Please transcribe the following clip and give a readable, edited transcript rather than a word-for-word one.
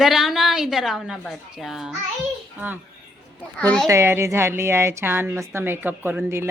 इधर आओ ना, इधर आओ ना बच्चा. हां, फुल तयारी झाली आहे. छान मस्त मेकअप करून दिला.